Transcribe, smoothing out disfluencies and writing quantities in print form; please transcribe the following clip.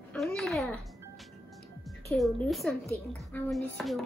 I wanted to do something. I wanted to.